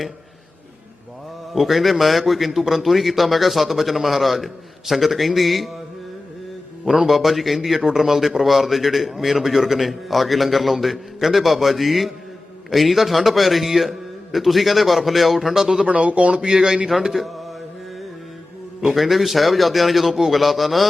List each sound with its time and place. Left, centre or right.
1.5 s a man's voice: centre
6.8 s a man's voice: centre
15.9 s speech: right
16.4 s speech: centre
17.0 s a man's voice: centre
18.8 s a man's voice: centre